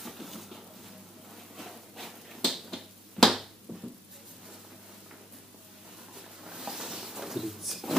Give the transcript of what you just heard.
30.